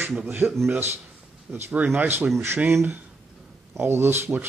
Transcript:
Of the Hit'n'Miss. It's very nicely machined. All of this looks